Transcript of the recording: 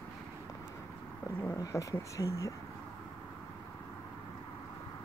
I haven't seen it.